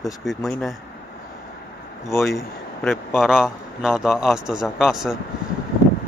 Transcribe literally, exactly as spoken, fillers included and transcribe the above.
Pescuit mâine. Voi prepara nada astăzi acasă.